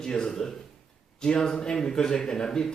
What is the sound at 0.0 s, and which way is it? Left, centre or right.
Speech, centre.